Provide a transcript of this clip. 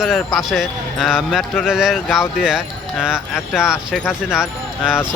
পাশে মেট্রো রেলের গাও দিয়ে একটা শেখ হাসিনার।